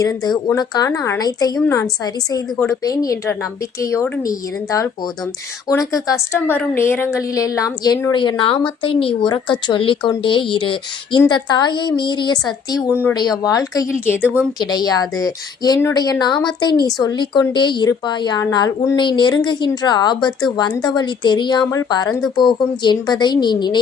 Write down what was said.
இருந்து உனக்கான அனைத்தையும் நான் சரி செய்து கொடுப்பேன் என்ற நம்பிக்கையோடு நீ இருந்தால் போதும். உனக்கு கஷ்டம் வரும் நேரங்களிலெல்லாம் என்னுடைய நாமத்தை நீ உறக்கச் சொல்லிக்கொண்டே இரு. இந்த தாயை மீறிய சக்தி உன்னுடைய வாழ்க்கையில் எதுவும் கிடையாது. என்னுடைய நாமத்தை நீ சொல்லிக்கொண்டே இருப்பாயானால் உன்னை நெருங்குகின்ற ஆபத்து வந்த வழி தெரியாமல் பறந்து போகும் என்பதை நீ.